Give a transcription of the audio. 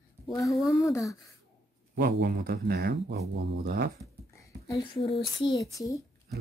وهو مضاف. وهو مضاف، نعم، وهو مضاف. الفروسية.